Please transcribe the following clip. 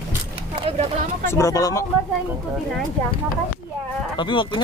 Sampai berapa lama, Kak? Seberapa lama? Mas, saya ngikutin aja. Makasih ya. Tapi waktunya.